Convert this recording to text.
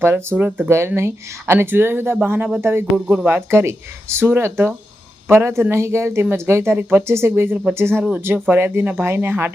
પરત સુરત ગયેલ નહીં અને જુદા જુદા બહાના બતાવી ગોળ ગોળ વાત કરી સુરત પરત નહીં ગયેલ. તેમજ ગઈ તારીખ 25/1/2025ના રોજ ફરિયાદીના ભાઈને હાર્ટ